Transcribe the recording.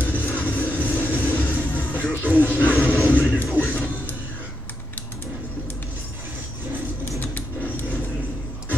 Just hold still and I'll make it quick.